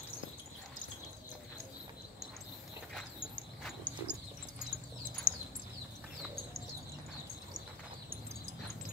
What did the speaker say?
(no speech)